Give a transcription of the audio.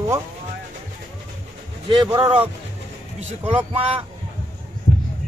Je bororok bisi kolokma.